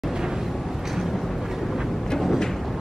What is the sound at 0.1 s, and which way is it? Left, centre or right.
Vehicle, centre.